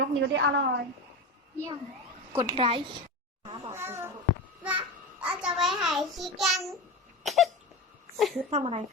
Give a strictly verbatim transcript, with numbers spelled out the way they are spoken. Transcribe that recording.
ยกนิ้วได้อร่อย เยี่ยม กดไลค์ เราจะไปหาชีกัน ทำอะไร